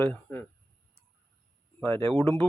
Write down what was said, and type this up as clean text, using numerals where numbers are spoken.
മറ്റേ ഉടുമ്പ്.